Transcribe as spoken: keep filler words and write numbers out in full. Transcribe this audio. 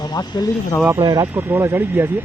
Mask પહેરી લીધું છે ને હવે આપણે રાજકોટ રોડે ચડી ગયા છીએ.